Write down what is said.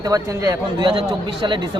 দেখতে পাচ্ছেন যে এখন 2024 সালের ডিসেম্বর।